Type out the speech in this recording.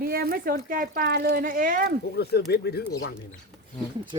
มีเอ็มไม่สนใจปลาเลยนะเอ็ม พวกเราซื้อเบ็ดไปถือว่าวังนี่นะ